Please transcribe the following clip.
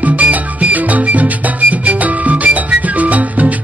(no speech)